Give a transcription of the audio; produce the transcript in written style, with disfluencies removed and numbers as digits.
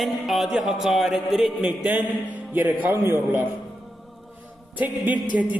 En adi hakaretleri etmekten geri kalmıyorlar. Tek bir tehdit.